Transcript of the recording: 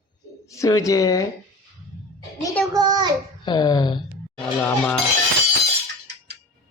શું છે? બીટુ ગોલ. હા. હાલો, આમાં.